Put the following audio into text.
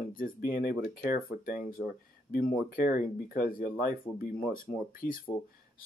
Just being able to care for things or be more caring, because your life will be much more peaceful.